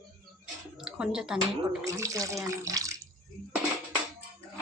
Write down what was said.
கொஞ்சம் தண்ணி போட்டுக்கலாம் தேவையான.